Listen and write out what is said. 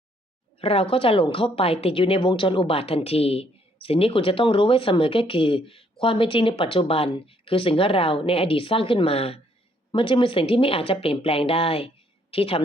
เราก็จะหลงเข้าไปติดอยู่ในวงจรอุบาททันที สิ่งที่คุณจะต้องรู้ไว้เสมอก็คือ ความเป็นจริงในปัจจุบันคือสิ่งที่เราในอดีตสร้างขึ้นมา มันจึงเป็นสิ่งที่ไม่อาจจะเปลี่ยนแปลงได้ ที่ทำ